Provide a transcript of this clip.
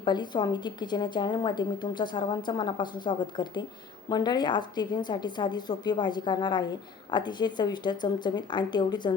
Deepali स्वामीदीप kitchen या चॅनलमध्ये मी तुमचं सर्वांचं मनापासून स्वागत करते. मंडळी, आज टिफिनसाठी साधी सोपी भाजी करणार आहे. अतिशय चविष्ट, चमचमीत आणि तेवढी.